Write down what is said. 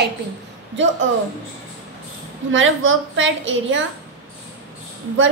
Typing जो हमारा work pad area.